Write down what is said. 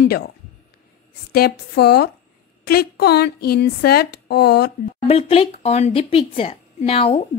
Window. Step 4. Click on Insert or double click on the picture. Now